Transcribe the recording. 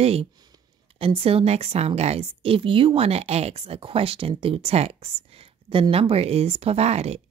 Until next time, guys, if you want to ask a question through text, the number is provided.